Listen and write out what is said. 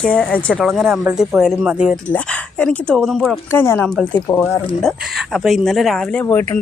ചെട്ടികുളങ്ങര അമ്പലത്തിൽ പോയാലും മതി വരില്ല. എനിക്ക് തോന്നുമ്പോഴൊക്കെ ഞാൻ അമ്പലത്തിൽ പോകാറുണ്ട്. അപ്പോൾ ഇന്നലെ രാവിലെ പോയിട്ടുണ്ട്.